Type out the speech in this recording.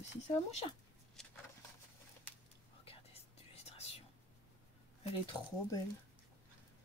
Aussi, ça va mon chat. Regardez cette illustration. Elle est trop belle.